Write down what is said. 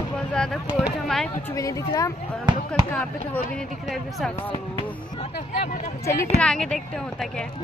बहुत ज़्यादा कोहरा जमा है, कुछ भी नहीं दिख रहा। और हम लोग कल कहाँ पे थे वो भी नहीं दिख रहा है हिसाब से। चलिए फिर आगे देखते हैं होता क्या है।